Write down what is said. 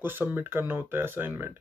Submit करना होता है असाइनमेंट।